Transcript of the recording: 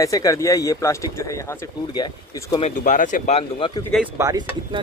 ऐसे कर दिया है, ये प्लास्टिक जो है यहाँ से टूट गया है, इसको मैं दोबारा से बांध दूंगा, क्योंकि गाइस बारिश इतना